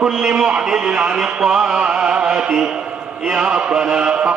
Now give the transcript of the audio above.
كل معدل عن الطاعات يا ربنا.